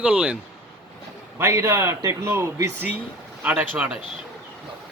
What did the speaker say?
করলেন? ভাই, এটা টেকনো BC 8128।